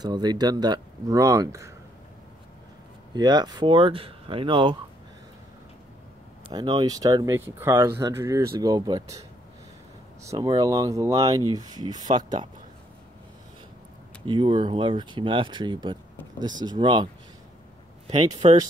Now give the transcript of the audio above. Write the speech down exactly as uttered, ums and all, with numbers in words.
So they done that wrong. Yeah, Ford, I know. I know you started making cars a hundred years ago, but somewhere along the line you you fucked up. You or whoever came after you, but this is wrong. Paint first.